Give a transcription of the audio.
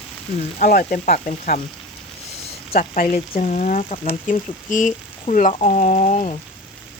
อร่อยเต็มปากเต็มคำ จัดไปเลยจ้ากับน้ำจิ้มสุกี้คุณละออง